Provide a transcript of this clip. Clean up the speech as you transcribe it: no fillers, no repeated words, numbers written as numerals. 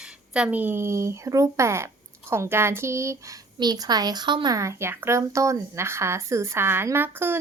จะมีรูปแบบของการที่มีใครเข้ามาอยากเริ่มต้นนะคะ สื่อสารมากขึ้น